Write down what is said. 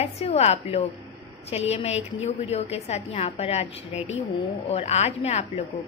कैसे हो आप लोग? चलिए मैं एक न्यू वीडियो के साथ यहाँ पर आज रेडी हूँ और आज मैं आप लोगों